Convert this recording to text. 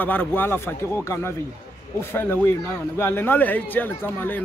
Ba re boalafa ke go ka nwa beine o fele o enwa yona. Bjale lena le a e tšea le tsamaya le.